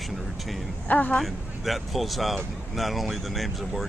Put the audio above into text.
Routine. And that pulls out not only the names of